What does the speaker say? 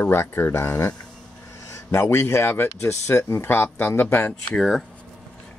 Record on it. Now we have it just sitting propped on the bench here.